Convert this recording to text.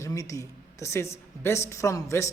निर्मिती तसेच best from waste.